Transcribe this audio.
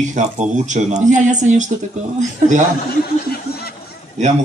Tiha, povučena. Ja, jaz sem isto tako. Ja? Ja.